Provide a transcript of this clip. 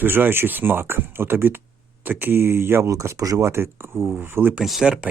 Освіжаючий смак. От тобі такі яблука споживати в липень-серпень.